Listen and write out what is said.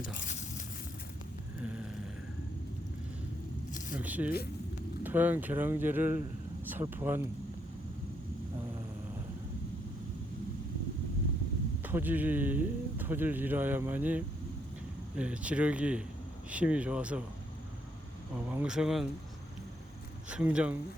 역시 토양 개량제를 살포한 토질이라야만이 지력이 힘이 좋아서 왕성한 성장.